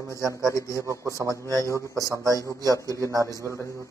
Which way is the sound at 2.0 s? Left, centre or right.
Right.